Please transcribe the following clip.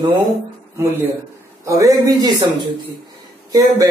નું મૂલ્ય. હવે એક બીજી સમજૂતી કે.